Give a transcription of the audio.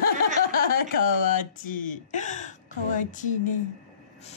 かわちい。かわちいね。